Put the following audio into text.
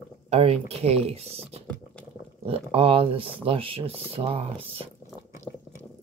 are encased with all this luscious sauce.